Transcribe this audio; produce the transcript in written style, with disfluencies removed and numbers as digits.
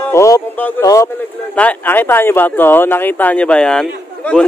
Op, op. Nakita niyo ba to? Nakita niyo ba yan?